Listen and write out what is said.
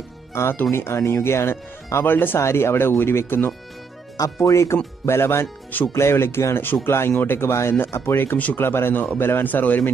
ആ തുണി അണിയുകയാണ്. അവളുടെ സാരി അവിടെ ഊരി വെക്കുന്നു. അപ്പോഴേക്കും ബലവാൻ ശുക്ലയെ വിളിക്കുകയാണ്, ശുക്ല ഇങ്ങോട്ടേക്ക് വാ എന്ന്. അപ്പോഴേക്കും ശുക്ല പറയുന്നു, ബലവാൻ സാർ ഒരു മിനിറ്റ്.